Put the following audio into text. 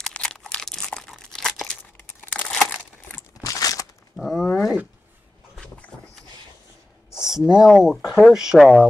All right. Snell, Kershaw,